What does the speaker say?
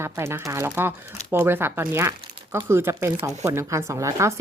รับไปนะคะ แล้วก็โปรบริษัทตอนนี้ก็คือจะเป็น 2 ขวด 1,290